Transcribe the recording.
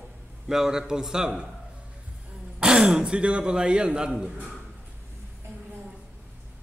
Me hago responsable. Un sitio que podáis ir andando. El mirador.